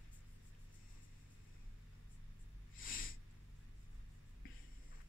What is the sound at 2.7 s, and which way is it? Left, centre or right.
Snort, left.